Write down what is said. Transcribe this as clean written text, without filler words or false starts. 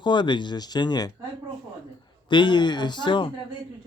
Ходить же, чи ні? Хай проходить. Ти її все. А в хаті треба виключити.